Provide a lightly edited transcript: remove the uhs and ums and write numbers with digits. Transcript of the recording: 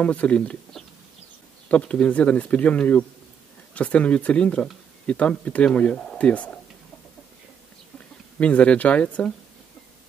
Циліндрі. Тобто він з'єднаний з підйомною частиною циліндра і там підтримує тиск. Він заряджається.